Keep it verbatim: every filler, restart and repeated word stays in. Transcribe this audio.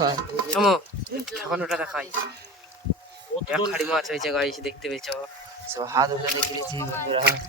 থামো, এখন ওটা দেখাই। এক খাড়ি মাছ হয়েছে গাইস, দেখতে পেয়েছো? সব হাত উঠে দেখিয়ে দিচ্ছি বন্ধুরা।